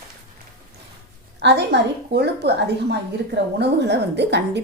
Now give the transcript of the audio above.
அதே மாதிரி கொழுப்பு அதிகமாக இருக்கிற உணவுகளை வந்து கண்டிப்பாக.